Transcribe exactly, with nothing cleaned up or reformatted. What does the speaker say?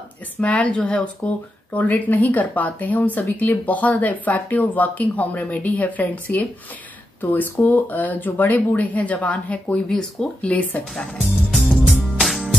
Smell जो है उसको टॉलरेट नहीं कर पाते हैं, उन सभी के लिए बहुत ज़्यादा इफेक्टिव और working home remedy है फ्रेंड्स ये। तो इसको जो बड़े बूढ़े हैं, जवान हैं, कोई भी इसको ले सकता है।